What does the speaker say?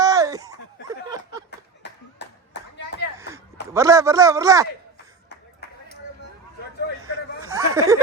ಬರ್ಲೆ ಬರ್ಲೆ ಬರ್ಲೆ.